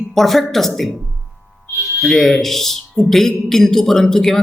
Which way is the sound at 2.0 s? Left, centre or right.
Centre.